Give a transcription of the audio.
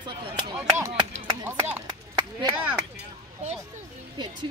Slept that sandwich. Go ahead and sleep that. Yeah. We had two.